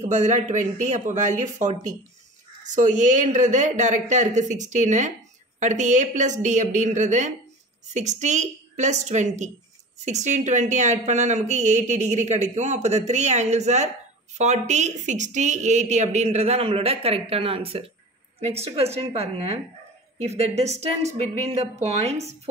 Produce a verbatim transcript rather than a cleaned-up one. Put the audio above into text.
பதிலாக டுவெண்ட்டி அப்போ value forty so ஏன்றது டைரெக்டாக இருக்குது சிக்ஸ்டீனு அடுத்து ஏ ப்ளஸ் டி அப்படின்றது sixty plus twenty sixteen twenty add பண்ணால் நமக்கு எயிட்டி டிகிரி கிடைக்கும் அப்போ the three angles are forty sixty eighty அப்படின்றதான் நம்மளோட கரெக்டான answer next question பாருங்கள் If the distance between the points.